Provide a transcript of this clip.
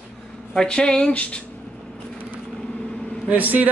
I changed. You see